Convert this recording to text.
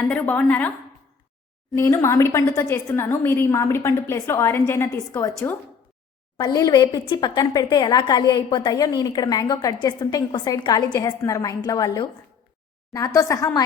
అందరూ బాగున్నారా? నేను మామిడి పండుతో చేస్తున్నాను. మీరు ఈ మామిడి పండు ప్లేస్లో ఆరెంజ్ అయినా తీసుకోవచ్చు. పల్లీలు వేపిచ్చి పక్కన పెడితే ఎలా ఖాళీ అయిపోతాయో, నేను ఇక్కడ మ్యాంగో కట్ చేస్తుంటే ఇంకో సైడ్ ఖాళీ చేసేస్తున్నారు మా ఇంట్లో వాళ్ళు. నాతో సహా మా